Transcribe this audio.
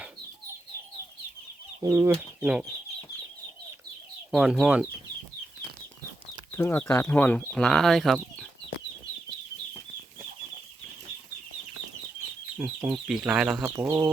เออพี่น้อง ฮ้อนฮ้อน เทิงอากาศฮ้อนหลายครับ ป่งปีกหลายแล้วครับผ